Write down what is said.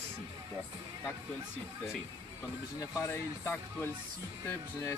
Sit. Tuck to L-sit. Sì. Quando bisogna fare il tuck to L-sit bisogna